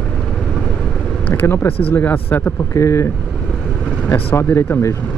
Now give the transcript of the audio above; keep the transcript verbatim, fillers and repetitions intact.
Aqui eu não preciso ligar a seta porque é só a direita mesmo.